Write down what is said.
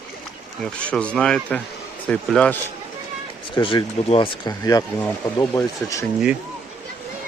Якщо знаєте цей пляж, скажіть, будь ласка, як він вам подобається чи ні.